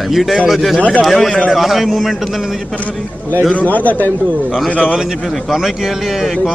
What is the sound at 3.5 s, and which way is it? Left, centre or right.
Speech, left.